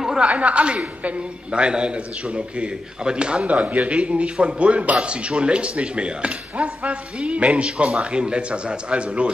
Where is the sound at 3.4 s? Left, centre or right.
Right.